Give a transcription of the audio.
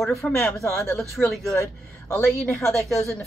Order from Amazon that looks really good. I'll let you know how that goes in the